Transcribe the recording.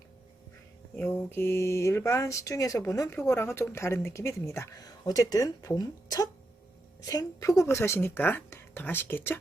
여기 일반 시중에서 보는 표고랑은 조금 다른 느낌이 듭니다. 어쨌든 봄 첫 생 표고버섯이니까 더 맛있겠죠?